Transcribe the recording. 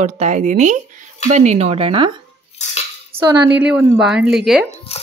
ಕೊಡ್ತಾ ಇದ್ದೀನಿ, ಬನ್ನಿ ನೋಡೋಣ. ಸೊ ನಾನಿಲ್ಲಿ ಒಂದು ಬಾಣಲಿಗೆ